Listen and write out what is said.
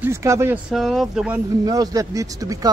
Please cover yourself, the one who knows that needs to be covered.